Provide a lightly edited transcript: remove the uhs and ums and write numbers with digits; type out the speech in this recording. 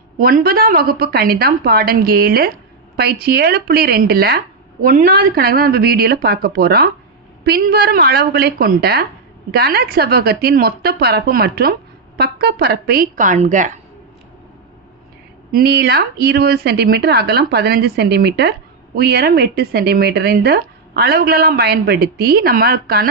9ஆம் வகுப்பு கணிதம் பாடம் 7 பயிற்சி 7.2 ஒன்றாவது கணக்கு தான் நம்ம வீடியோவில் பார்க்க போகிறோம். பின்வரும் அளவுகளை கொண்ட கனச்செவ்வகத்தின் மொத்த பரப்பு மற்றும் பக்க பரப்பை காண்க. நீளம் 20 சென்டிமீட்டர், அகலம் 15 சென்டிமீட்டர், உயரம் 8 சென்டிமீட்டர். இந்த அளவுகளெல்லாம் பயன்படுத்தி நம்ம கன